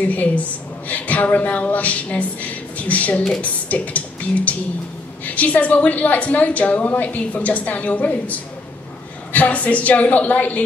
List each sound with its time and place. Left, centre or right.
0.1 s a woman's voice: left
5.2 s a woman's voice: left